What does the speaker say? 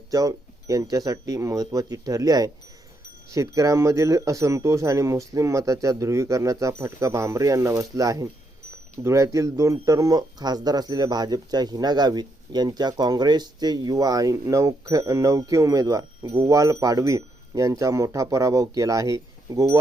बच्चाव यांच्यासाठी महत्त्वाची ठरली आहे. शेतकऱ्यांमधील असंतोष आणि मुस्लिम मताच्या ध्रुवीकरणाचा फटका भामरे यांना बसला आहे. धुळ्यातील दोन टर्म खासदार असलेल्या भाजपच्या हिना गावित यांच्या काँग्रेसचे युवा आणि नवखे उमेदवार गोवाल पाडवी यांचा मोठा पराभव केला आहे. गोवाल.